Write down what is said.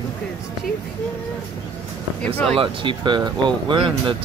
It's cheap here. It's a lot cheaper. Well, we're in the